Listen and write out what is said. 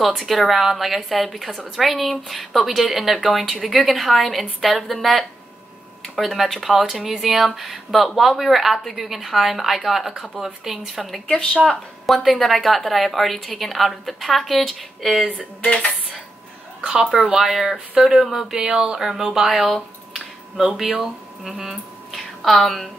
To get around, like I said, because it was raining, but we did end up going to the Guggenheim instead of the Met or the Metropolitan Museum. But while we were at the Guggenheim, I got a couple of things from the gift shop. One thing that I got that I have already taken out of the package is this copper wire photomobile or mobile.